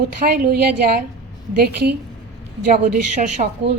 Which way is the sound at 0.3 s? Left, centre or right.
Right.